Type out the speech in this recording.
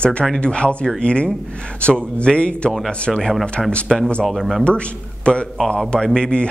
They're trying to do healthier eating, so they don't necessarily have enough time to spend with all their members, but by maybe